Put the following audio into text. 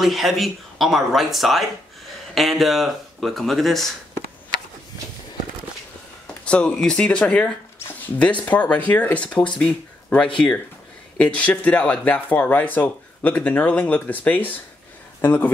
Heavy on my right side. And look, come look at this. So you see this right here? This part right here is supposed to be right here. It shifted out like that far, right? So look at the knurling, look at the space, then look over.